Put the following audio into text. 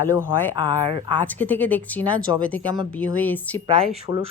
ভালো হয়। আর আজকে থেকে দেখছি না, যবে থেকে আমার বিয়ে হয়ে এসেছি প্রায় 16।